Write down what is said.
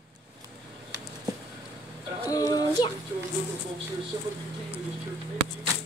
And yeah.